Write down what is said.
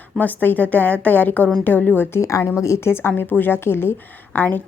मस्त इथं त्या तयारी करून ठेवली होती आणि मग इथेच आम्ही पूजा केली आणि.